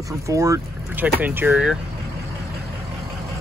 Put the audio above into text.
From Ford, protect the interior.